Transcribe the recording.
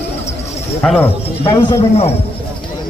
Hello, डावी धन्यवाद.